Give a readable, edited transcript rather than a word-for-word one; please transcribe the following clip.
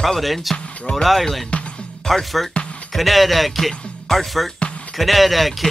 Providence, Rhode Island. Hartford, Connecticut. Hartford, Connecticut.